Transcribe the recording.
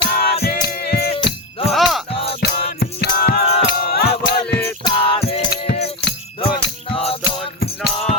তারে, ধন্য ধন্য বলি তারে, ধন্য ধন্য।